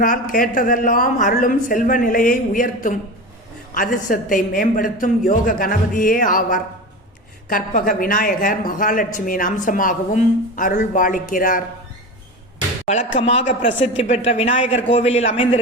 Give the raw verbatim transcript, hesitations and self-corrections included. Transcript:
கேட்டதெல்லாம் அருளும் செல்வ நிலையை உயர்த்தும் அதிர்ஷ்டத்தை மேம்படுத்தும் யோக கணபதியே ஆவார். கற்பக விநாயகர் மகாலட்சுமியின் அம்சமாகவும் அருள் பாலிக்கிறார். வழக்கமாக பிரசித்தி பெற்ற விநாயகர் கோவிலில் அமைந்திருக்கும்.